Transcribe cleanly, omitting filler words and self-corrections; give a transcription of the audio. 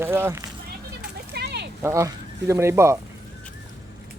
Ya. Ha ah, dia melebar.